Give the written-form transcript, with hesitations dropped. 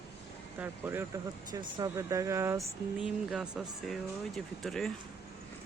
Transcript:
তারপরে ওটা হচ্ছে সবেদা গাছ, নিম গাছ আছে ওই যে ভিতরে।